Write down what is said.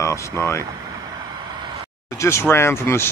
Last night. I just ran from the